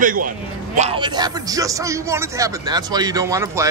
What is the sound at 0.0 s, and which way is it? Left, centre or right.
A man's voice, right.